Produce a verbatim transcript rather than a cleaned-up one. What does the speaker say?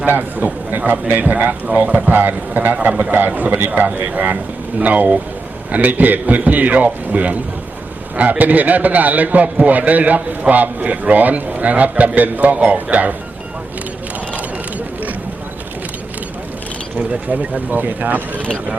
นาคสุขนะครับ ในฐานะรองประธานคณะกรรมการสวัสดิการแรงงานเนา ในเขตพื้นที่รอบเหมือง อ่าเป็นเหตุให้พนักงานและครอบครัวได้รับความเดือดร้อนนะครับจำเป็นต้องออกจาก ใช้ไม่ทันบอก โอเคครับ